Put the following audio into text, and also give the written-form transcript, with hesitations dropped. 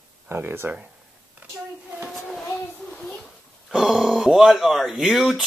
Okay, sorry. What are you